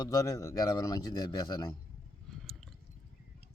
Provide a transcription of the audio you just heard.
ধরে গ্রামের মানুষ বেচে নাই।